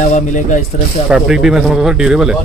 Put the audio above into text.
हुआ मिलेगा इस तरह से। फैब्रिक भी मैं समझता हूँ ड्यूरेबल है।